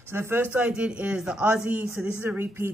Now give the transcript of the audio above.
So the first I did is the Aussie. So this is a repeat.